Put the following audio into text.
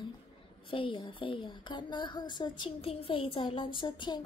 飞呀飞呀，看那红色蜻蜓飞在蓝色天。